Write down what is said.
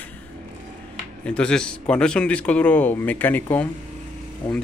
Entonces, cuando es un disco duro mecánico, un